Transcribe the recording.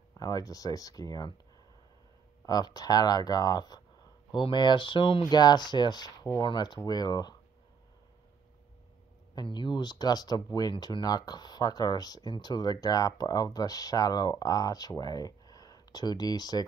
I like to say Scion. Of Taragoth, who may assume gaseous form at will, and use gust of wind to knock fuckers into the gap of the shallow archway. 2d6